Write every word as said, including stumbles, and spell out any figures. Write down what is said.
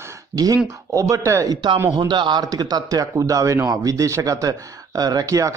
ගිහින් ඔබට ඉතාම හොඳ ආර්ථික තත්ත්වයක් උදා වෙනවා. විදේශගත රැකියා.